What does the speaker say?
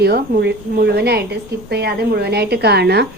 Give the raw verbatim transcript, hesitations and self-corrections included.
മുഴുവനായിട്ട് സ്കിപ്പ് ചെയ്യാതെ മുഴുവനായിട്ട് കാണുക.